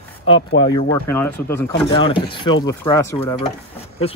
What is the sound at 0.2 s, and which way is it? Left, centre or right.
Speech, left.